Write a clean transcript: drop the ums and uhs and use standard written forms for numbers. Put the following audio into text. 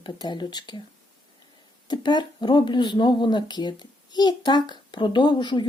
Петелючки. Тепер роблю знову накид і так продовжую.